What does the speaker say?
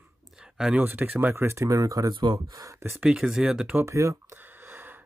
And it also takes a micro SD memory card as well. The speakers here at the top here.